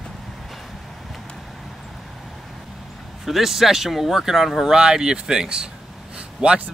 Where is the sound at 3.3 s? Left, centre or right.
Centre.